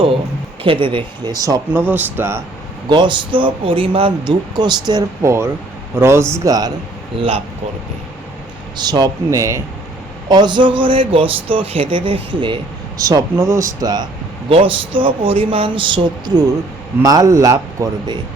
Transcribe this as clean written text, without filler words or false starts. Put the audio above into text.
খেতে দেখলে স্বপ্নদ্রষ্টা গস্ত পরিমাণ দুঃখ কষ্টের পর রোজগার লাভ করবে। স্বপ্নে অজগরে গোস্ত খেতে দেখলে স্বপ্নদ্রষ্টা গস্ত পরিমাণ শত্রুর মাল লাভ করবে।